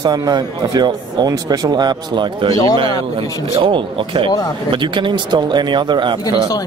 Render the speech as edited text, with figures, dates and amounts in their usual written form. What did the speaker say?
Some of your own special apps like the email and all, okay. But you can install any other app. You can install.